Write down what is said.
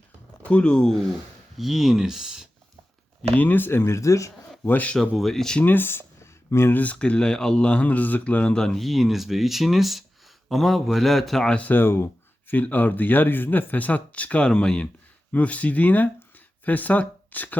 Kulu, yiyiniz. Yiyiniz emirdir. Veşrabu ve içiniz. Min rizkillahi, Allah'ın rızıklarından yiyiniz ve içiniz. Ama ve la ta'asev fil ardı, yeryüzünde fesat çıkarmayın. Müfsidine fesat çıkar.